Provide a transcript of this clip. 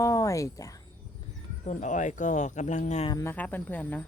อ้อยจ้ะ ต้นอ้อยก็กำลังงามนะคะเพื่อนๆเนาะ